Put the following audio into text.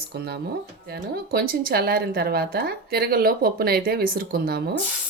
వేసుకుందాము. కొంచెం చల్లారిన తర్వాత తిరగల్లో పప్పునైతే విసురుకుందాము.